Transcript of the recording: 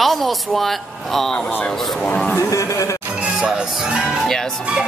Almost won. Almost won. Sus. Yes.